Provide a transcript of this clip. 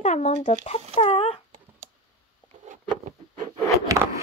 먼저 탔다.